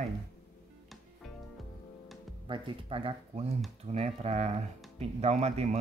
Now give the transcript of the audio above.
Vai ter que pagar quanto, né, para dar uma demanda.